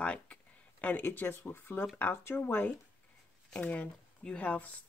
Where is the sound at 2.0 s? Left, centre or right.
Left.